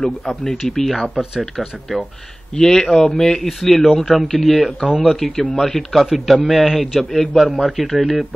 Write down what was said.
लोग अपनी टीपी यहाँ पर सेट कर सकते हो। ये मैं इसलिए लॉन्ग टर्म के लिए कहूँगा क्योंकि मार्केट काफ़ी डम में आए हैं। जब एक बार मार्केट रैली।